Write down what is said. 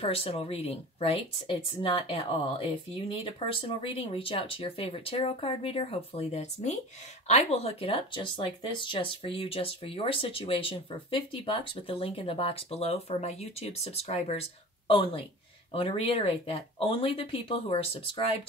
Personal reading, right? It's not at all. If you need a personal reading, reach out to your favorite tarot card reader. Hopefully that's me. I will hook it up just like this, just for you, just for your situation, for 50 bucks with the link in the box below for my YouTube subscribers only. I want to reiterate that. Only the people who are subscribed.